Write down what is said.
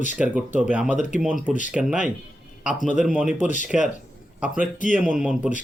পরিষ্কার করতে হবে। আমাদের কি মন পরিষ্কার নাই? আপনাদের মনই পরিষ্কার? আপনারা কি এমন মন পরিষ্কার?